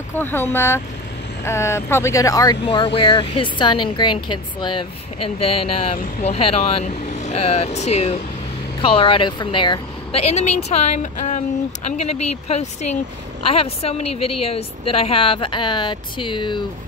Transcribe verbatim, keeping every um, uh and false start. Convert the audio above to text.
Oklahoma. Uh, probably go to Ardmore where his son and grandkids live, and then um, we'll head on uh, to Colorado from there. But in the meantime, um, I'm gonna be posting, I have so many videos that I have uh, to